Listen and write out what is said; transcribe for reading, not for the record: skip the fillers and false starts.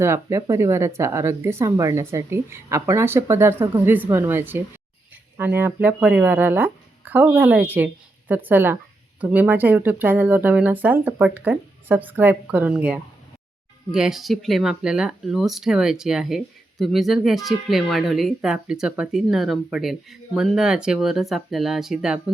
आपल्या परिवाराचं आरोग्य सांभाळण्यासाठी आपण असे पदार्थ घरीच बनवायचे आणि आपल्या परिवाराला खाऊ घालायचे. तर चला, तुम्ही माझ्या यूट्यूब चॅनलवर नवीन असाल तर पटकन सबस्क्राईब करून घ्या. गॅसची फ्लेम आपल्याला लोच ठेवायची आहे. तुम्ही जर गॅसची फ्लेम वाढवली तर आपली चपाती नरम पडेल. मंद आचेवरच आपल्याला अशी दाबून.